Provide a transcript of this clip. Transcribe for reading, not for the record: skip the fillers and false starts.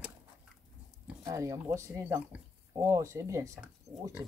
Allez, on brosse les dents. Oh, c'est bien ça. Oh, c'est